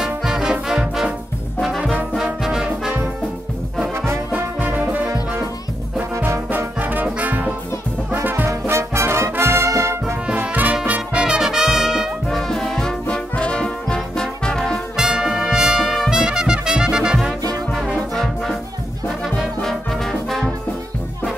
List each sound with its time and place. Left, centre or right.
0.0 s music: centre
1.6 s brass instrument: centre
4.3 s music: right
6.8 s brass instrument: right
8.5 s brass instrument: right
10.3 s brass instrument: right
10.9 s music: centre
12.3 s music: centre
13.1 s brass instrument: centre
15.0 s trumpet: centre
18.1 s music: centre